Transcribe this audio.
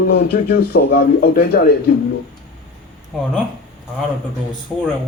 လွန်ကျူးကျူးစော်ကားပြီးအောက်တန်းကျတဲ့အပြုအမူလို့ ဟောနော်ဒါကတော့တော်တော်ဆိုးတယ်။